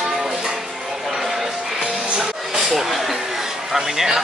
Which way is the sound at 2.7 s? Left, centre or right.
Centre.